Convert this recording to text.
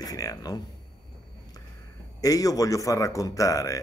Di fine anno e io voglio far raccontare.